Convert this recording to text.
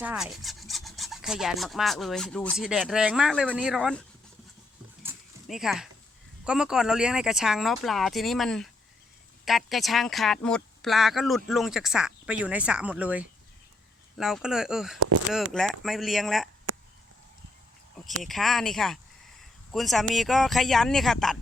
ใช่ ขยันมากๆเลย ดูสิแดดแรงมากเลยวันนี้ร้อน นี่ค่ะ ก็เมื่อก่อนเราเลี้ยงในกระชังเนาะปลาทีนี้มันกัดกระชังขาดหมด ปลาก็หลุดลงจากสระไปอยู่ในสระหมดเลย เราก็เลย เออ เลิกแล้วไม่เลี้ยงแล้ว โอเคค่ะนี่ค่ะ คุณสามีก็ขยันนี่ค่ะ ตัด